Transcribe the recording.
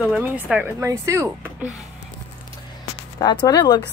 So let me start with my soup. That's what it looks